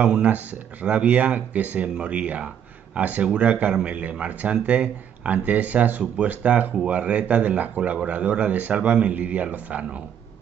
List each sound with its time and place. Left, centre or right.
0.0 s speech: right